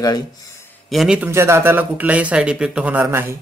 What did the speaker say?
यांनी तुमच्या दाताला कुठलाही साईड इफेक्ट होणार नाही.